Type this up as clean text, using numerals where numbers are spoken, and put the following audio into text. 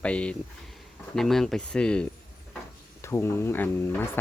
ไปในเมืองไปซื้อถุงอันมาใส